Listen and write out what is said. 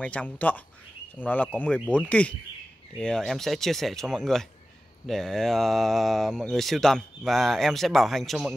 Trang Phú Thọ. Trong đó là có 14 kỳ. Thì em sẽ chia sẻ cho mọi người để mọi người sưu tầm, và em sẽ bảo hành cho mọi